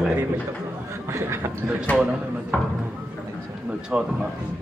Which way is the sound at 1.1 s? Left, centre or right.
Right.